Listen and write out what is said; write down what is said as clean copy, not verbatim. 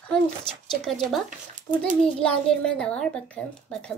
Hangisi çıkacak acaba? Burada bilgilendirme de var. Bakın, bakın.